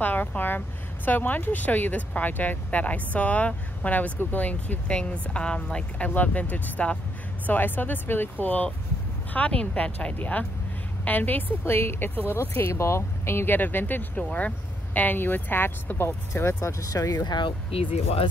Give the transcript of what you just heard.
Flower Farm. So I wanted to show you this project that I saw when I was Googling cute things. Like I love vintage stuff. So I saw this really cool potting bench idea. And basically it's a little table and you get a vintage door and you attach the bolts to it. So I'll just show you how easy it was.